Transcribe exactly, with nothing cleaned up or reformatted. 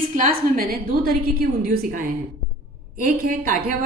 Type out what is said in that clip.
इस क्लास में मैंने दो तरीके के ऊंधियो सिखाए हैं। एक है काठियावाड़।